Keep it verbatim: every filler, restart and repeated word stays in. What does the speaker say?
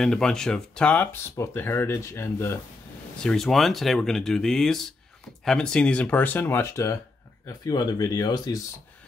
And a bunch of Topps, both the Heritage and the Series one. Today we're gonna do these. Haven't seen these in person, watched a, a few other videos. These